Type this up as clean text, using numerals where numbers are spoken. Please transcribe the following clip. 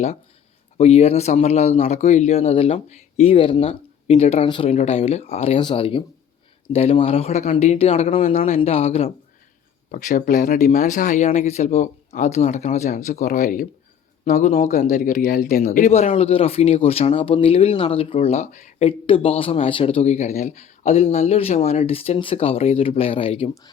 അപ്പോൾ ഈ വരുന്ന സമ്മറിൽ അത് നടക്കുകയോ ഇല്ലയോ എന്നതെല്ലാം ഈ വരുന്ന winter transfer window ടൈമിൽ അറിയാൻ സാധിക്കും. എന്തായാലും അറോഹയുടെ കണ്ടിന്യൂറ്റി നടക്കണമെന്നാണ് എന്റെ ആഗ്രഹം. പക്ഷേ പ്ലെയറിന്റെ ഡിമാൻഡ്സ് ഹൈ ആണെങ്കിൽ ചിലപ്പോൾ അത് നടക്കാനുള്ള ചാൻസ് കുറവായിരിക്കും. നമുക്ക് നോക്കാം എന്തായിരിക്കും റിയാലിറ്റി എന്നത്. ഇനി പറയാനുള്ളത് റഫീനിയെക്കുറിച്ചാണ്. അപ്പോൾ നിലവിൽ നടന്നിട്ടുള്ള 8 ബാസ മാച്ച് എടുത്ത് നോക്കിക്കഴിഞ്ഞാൽ അതിൽ നല്ലൊരു ശതമാനം ഡിസ്റ്റൻസ് കവർ ചെയ്തൊരു പ്ലെയർ ആയിരിക്കും.